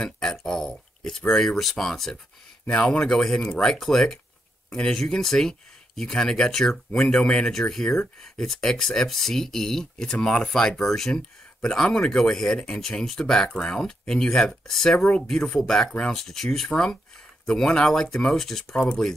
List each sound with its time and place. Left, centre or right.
0.0 s speech: centre
12.5 s speech: centre
12.8 s speech: centre